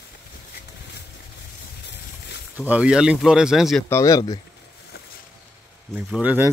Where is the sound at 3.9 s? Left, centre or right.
Left.